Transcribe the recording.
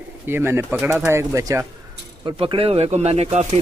ये मैंने पकड़ा था एक बच्चा और पकड़े हुए को मैंने काफ़ी।